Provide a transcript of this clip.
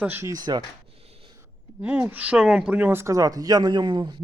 60. Ну, що вам про нього сказати? Я на ньому.